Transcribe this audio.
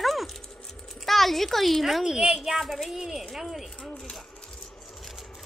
ꯑꯗꯨꯝ ꯇꯥꯜꯂꯤꯁꯤ ꯀꯔꯤ ꯃꯔꯝꯒꯤꯅꯣ? ꯅꯠꯇꯤꯌꯦ, ꯌꯥꯗꯕꯩꯅꯤꯅꯦ, ꯅꯪꯅꯗꯤ ꯈꯪꯗ꯭ꯔꯤꯕ꯫